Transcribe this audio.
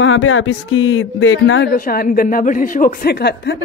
वहाँ पे आप इसकी देखना, रोशान गन्ना बड़े शौक से खाता है।